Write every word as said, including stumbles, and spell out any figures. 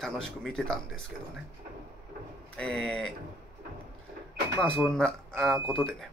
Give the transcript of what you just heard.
楽しく見てたんですけどね。えー、まあそんなことでね。